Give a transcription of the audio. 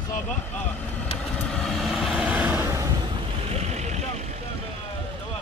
اصابه.